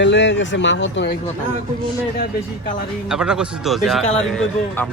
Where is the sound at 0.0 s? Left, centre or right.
Left.